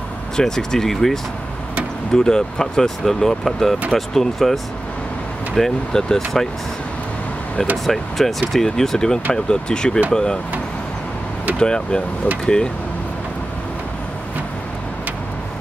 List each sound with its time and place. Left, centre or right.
0.4 s speech: centre
7.7 s speech: centre
11.5 s speech: centre